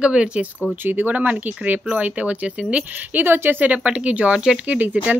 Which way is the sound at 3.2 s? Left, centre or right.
Right.